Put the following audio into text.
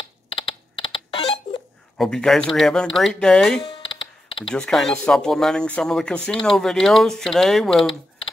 Hope you guys are having a great day. We're just kind of supplementing some of the casino videos today with